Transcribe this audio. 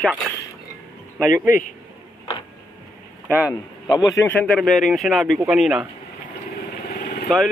Shocks na UP. Yan. Tapos yung center bearing sinabi ko kanina, dahil